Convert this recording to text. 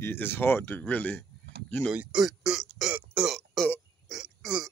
It's hard to really, you know.